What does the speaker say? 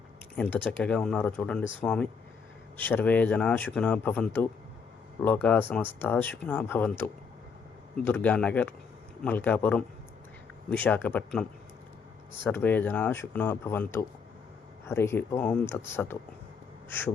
ఎంత చక్కగా ఉన్నారో చూడండి స్వామి. సర్వే జనా సుఖినో భవంతు, లోకా సమస్తా సుఖినో భవంతు. దుర్గానగర్, మల్కాపురం, విశాఖపట్నం. సర్వే జనా సుఖినో భవంతు. హరి ఓం తత్సతు. శుభ.